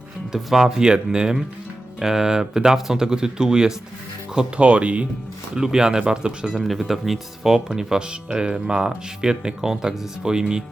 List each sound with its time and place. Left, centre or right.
0.3 s speech: centre
0.8 s speech: right
4.4 s speech: right
5.5 s speech: centre
6.7 s speech: centre